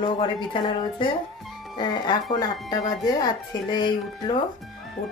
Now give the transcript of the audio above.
ঘরে বিছানা রয়েছে। এখন 8টা বাজে আর ছেলে এই উঠলো।